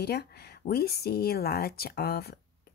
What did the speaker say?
We see lots of.